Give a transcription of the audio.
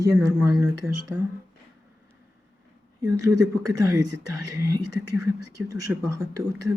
Є нормально теж, да? І от люди покидають Італію, і таких випадків дуже багато. От.